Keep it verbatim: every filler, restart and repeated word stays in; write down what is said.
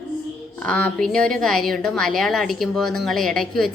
പിന്നെ ഒരു കാര്യമുണ്ട്, മലയാളം അടിക്കുമ്പോൾ നിങ്ങൾ ഇടയ്ക്ക് വെച്ച്.